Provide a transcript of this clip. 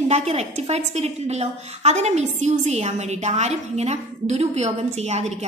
ഉണ്ടാക്കിയ rectified spirit ഉണ്ടല്ലോ, അതിനെ മിസ്യൂസ് ചെയ്യാൻ വേണ്ടിയിട്ട് ആരും ഇങ്ങനെ ദുരുപയോഗം ചെയ്യാതിരിക്കാൻ.